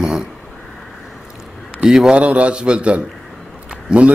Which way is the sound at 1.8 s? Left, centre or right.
Centre.